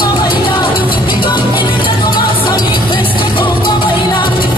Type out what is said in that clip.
A bailar, y con Tomás a mi festejo a bailar.